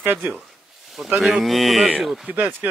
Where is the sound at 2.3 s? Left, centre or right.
Right.